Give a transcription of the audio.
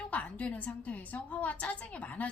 안 되는 상태에서 화와 짜증이 많아.